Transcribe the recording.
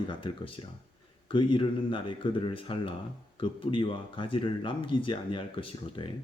같을 것이라. 그 이르는 날에 그들을 살라 그 뿌리와 가지를 남기지 아니할 것이로되.